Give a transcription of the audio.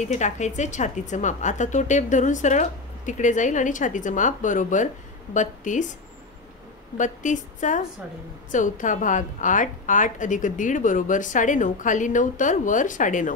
इथे टाकायचे छातीचं माप. आता तो टेप धरून सरळ तिकडे जाईल आणि छातीचं माप बरोबर 32, 32चा चौथा भाग 8, 8 अधिक 1.5 बरोबर 9.5, खाली 9 तर वर 9.5.